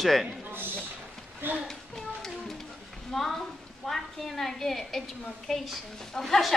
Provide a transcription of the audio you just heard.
Mom, why can't I get education? Oh, hush.